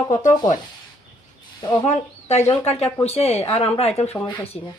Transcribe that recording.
কত কয়। তখন তাইজন কালকে কইছে আর আমরা একদম সময় পাইছি না।